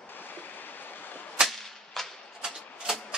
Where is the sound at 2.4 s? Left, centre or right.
Centre.